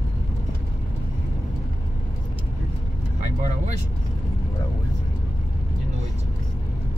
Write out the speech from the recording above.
Vai embora hoje? Vou embora hoje. De noite.